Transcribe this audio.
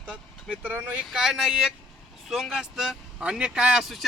मित्रांनो, हे काय नाही, एक सोंग असतं, अन्य काय असू.